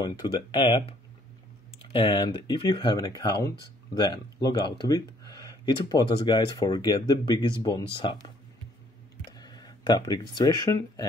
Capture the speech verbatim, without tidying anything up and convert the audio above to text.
To the app, and if you have an account, then log out of it. It's important, guys, for get the biggest bonus up. Tap registration.